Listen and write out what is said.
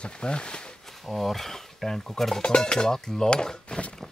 सकते हैं। और टेंट को कर देता हूँ उसके बाद लॉक।